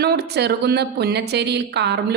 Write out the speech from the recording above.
കണ്ണൂർ ചെറുകുന്ന് പുന്നച്ചേരിയിൽ കാറും